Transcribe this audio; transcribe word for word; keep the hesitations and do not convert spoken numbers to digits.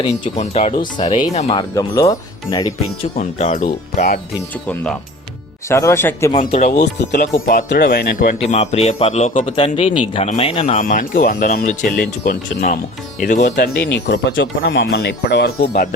రించుకుంటాడు, సరైన మార్గంలో నడిపించుకుంటాడు. ప్రార్థించుకుందాం. సర్వశక్తిమంతుడవు, స్థుతులకు పాత్రుడవైనటువంటి మా ప్రియ పరలోకపు తండ్రి, నీ ఘనమైన నామానికి వందనములు చెల్లించుకొంచున్నాము. ఇదిగో తండ్రి, నీ కృప చొప్పున మమ్మల్ని ఇప్పటి వరకు భద్ర.